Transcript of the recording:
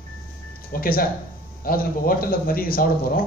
Okay sir, அதாவது நம்ம ஹோட்டலில் மதியம் சாப்பிட போகிறோம்.